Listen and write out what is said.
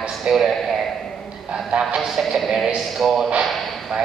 A student at Tam Phước Secondary School. My